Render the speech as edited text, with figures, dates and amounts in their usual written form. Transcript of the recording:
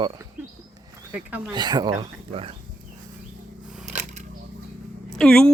ไปเข้ามา อ๋อมา